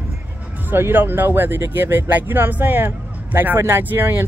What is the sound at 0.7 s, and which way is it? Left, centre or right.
Speech, right.